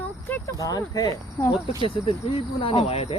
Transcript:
나한테 어떻게 쓰든 1분 안에 와야 돼.